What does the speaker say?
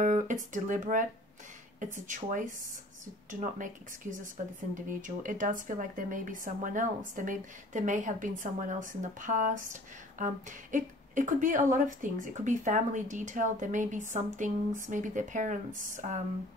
It's deliberate. It's a choice. So do not make excuses for this individual. It does feel like there may be someone else. There may have been someone else in the past. It could be a lot of things. It could be family detail. There may be some things, maybe their parents.